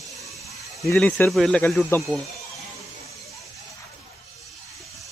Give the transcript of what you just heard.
இதுலேயும் செருப்பு வெளில கழட்டி விட்டு தான் போகணும்.